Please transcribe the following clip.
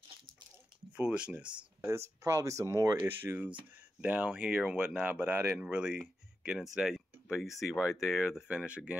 Foolishness. There's probably some more issues down here and whatnot, but I didn't really get into that. But you see right there, the finish again.